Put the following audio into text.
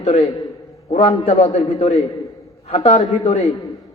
ভিতরে, কোরআন তেলাওয়াতের ভিতরে, হাঁটার ভিতরে।